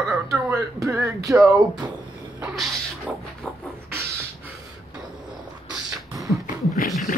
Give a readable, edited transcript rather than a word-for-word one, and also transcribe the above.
Don't do it, Big Joe.